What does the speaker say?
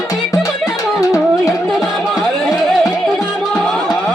తీర్చుకుందాము, ఎత్తుదాము, ఎత్తుదాము.